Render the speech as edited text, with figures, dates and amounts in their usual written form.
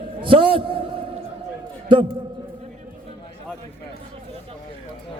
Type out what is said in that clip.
Saat. Dım.